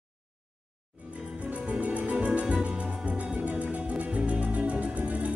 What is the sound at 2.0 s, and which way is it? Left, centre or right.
Music, right.